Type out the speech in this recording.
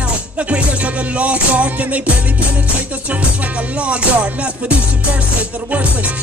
The graders are the lost ark, and they barely penetrate the surface like a lawn dart. Mass producing verses that are worthless.